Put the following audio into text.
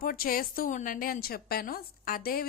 చేస్తూ ఉండండి అని చెప్పాను. అదే.